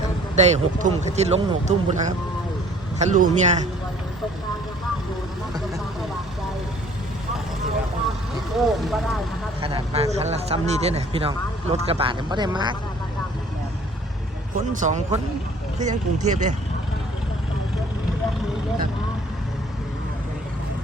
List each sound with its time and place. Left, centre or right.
0.3 s speech: right
8.5 s speech: centre
9.6 s speech: centre
14.7 s speech: right